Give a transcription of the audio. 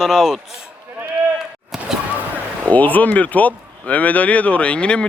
Out. Uzun bir top Mehmet Ali'ye doğru. Engin'in.